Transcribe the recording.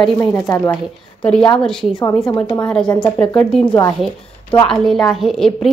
महिना चालू आहे, तर यावर्षी स्वामी समर्थ महाराजांचा प्रकट दिन जो आहे तो आलेला आहे एप्रिल.